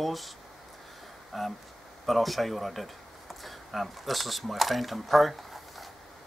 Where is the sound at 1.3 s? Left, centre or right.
Centre.